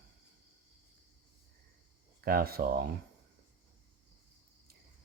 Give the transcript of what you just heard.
92